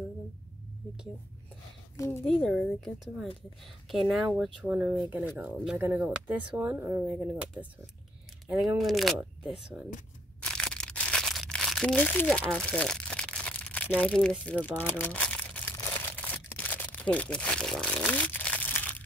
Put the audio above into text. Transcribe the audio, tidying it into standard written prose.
Really cute. These are really good surprises. Okay, now which one are we gonna go? Am I gonna go with this one or am I gonna go with this one? I think I'm gonna go with this one. I think this is an outfit. No, I think this is a bottle. I think this is a bottle.